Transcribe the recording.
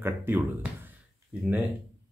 കട്ടിയുള്ളത്. പിന്നെ